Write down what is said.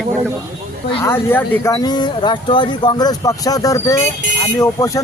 आज या ठिकाणी राष्ट्रवादी काँग्रेस पक्षातर्फे आम्ही उपोषण.